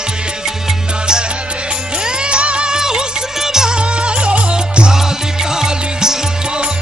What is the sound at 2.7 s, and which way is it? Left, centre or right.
Music, right.